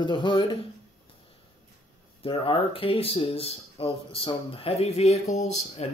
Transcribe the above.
The hood, there are cases of some heavy vehicles and